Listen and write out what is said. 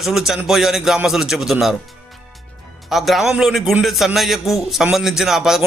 పశువులు చనిపోయాయని గ్రామస్తులు చెబుతున్నారు. ఆ గ్రామంలోని గుండె సన్నయ్యకు సంబంధించిన 11